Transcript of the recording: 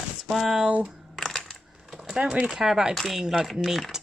As well. I don't really care about it being like neat.